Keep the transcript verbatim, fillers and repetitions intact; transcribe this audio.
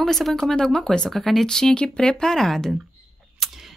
Vamos ver se eu vou encomendar alguma coisa. Tô com a canetinha aqui preparada.